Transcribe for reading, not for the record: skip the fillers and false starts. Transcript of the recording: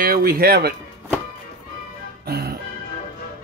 Here we have it.